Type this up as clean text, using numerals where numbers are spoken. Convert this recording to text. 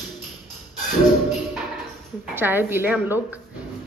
चाय पी लें हम लोग।